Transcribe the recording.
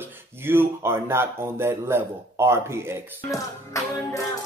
You are not on that level. RPX.